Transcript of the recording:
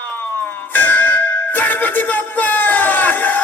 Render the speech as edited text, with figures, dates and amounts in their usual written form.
Ganpati Bappa.